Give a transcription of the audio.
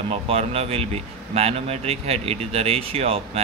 Formula will be manometric head, it is the ratio of